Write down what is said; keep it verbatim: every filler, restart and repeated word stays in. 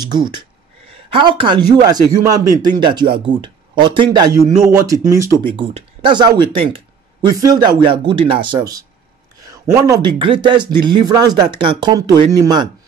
Good. How can you as a human being think that you are good or think that you know what it means to be good? That's how we think. We feel that we are good in ourselves. One of the greatest deliverance that can come to any man.